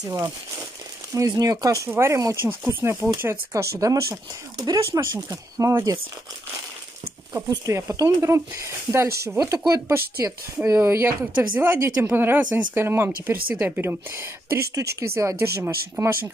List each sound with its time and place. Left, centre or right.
0.0 s speech: right
3.8 s speech: right
7.4 s speech: right
11.3 s speech: right
12.7 s speech: right
14.8 s speech: right